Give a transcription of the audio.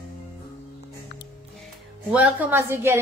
Welcome as you get